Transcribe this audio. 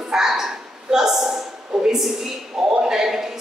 Fat plus obesity or diabetes.